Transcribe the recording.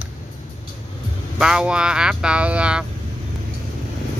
Bao after.